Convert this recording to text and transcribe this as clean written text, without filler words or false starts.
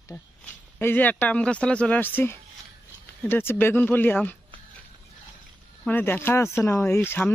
এই যে একটা আম গাছতলা চলে আসছি, এটা হচ্ছে বেগুনপল্লী আম, মানে দেখা যাচ্ছে না এই সামনে।